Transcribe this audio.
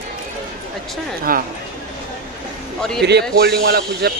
अच्छा है। हाँ। और ये फिर ये फोल्डिंग वाला कुछ।